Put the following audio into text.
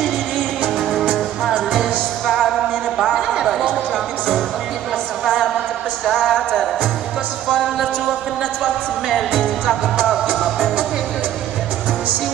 Can I have more drums? A bit more drums. Because she fall in love too often, that's what she talk about. Okay, good. She.